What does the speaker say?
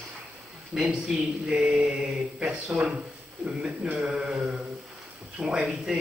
Même si les personnes sont invitées.